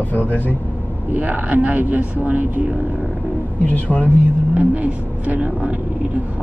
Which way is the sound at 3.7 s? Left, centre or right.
Left.